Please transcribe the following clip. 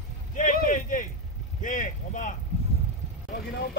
Jay, Jay, Jay. Jay, baba. Huwag ginawa.